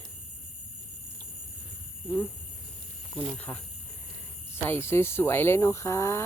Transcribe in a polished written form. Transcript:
กูนะคะ ใส่สวยๆเลยเนาะค่ะ